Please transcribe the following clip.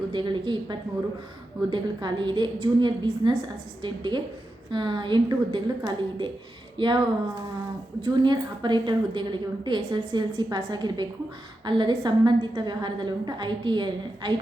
ಹುದ್ದೆಗಳಿಗೆ 23 ಹುದ್ದೆಗಳು ಖಾಲಿ ಇದೆ. ಜೂನಿಯರ್ ಬಿಸ್ನೆಸ್ ಅಸಿಸ್ಟೆಂಟಿಗೆ ಎಂಟು ಹುದ್ದೆಗಳು ಖಾಲಿ ಇದೆ. ಯಾವ ಜೂನಿಯರ್ ಆಪರೇಟರ್ ಹುದ್ದೆಗಳಿಗೆ ಉಂಟು SSLC ಪಾಸಾಗಿರಬೇಕು. ಅಲ್ಲದೆ ಸಂಬಂಧಿತ ವ್ಯವಹಾರದಲ್ಲಿ ಉಂಟು ITI.